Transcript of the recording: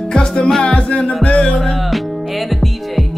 Customize in the building. And the DJ.